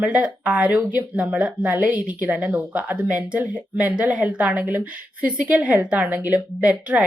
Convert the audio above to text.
നമ്മളുടെ ആരോഗ്യം നമ്മൾ നല്ല രീതിക്ക് തന്നെ നോക്കുക. അത് മെന്റൽ ഹെൽത്ത് ആണെങ്കിലും ഫിസിക്കൽ ഹെൽത്ത് ആണെങ്കിലും ബെറ്റർ.